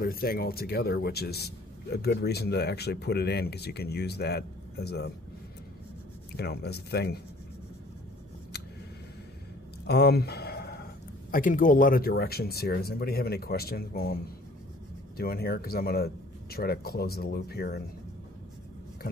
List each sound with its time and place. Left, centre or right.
0.0 s speech: left
6.3 s speech: left
9.8 s a sound: left
11.3 s speech: left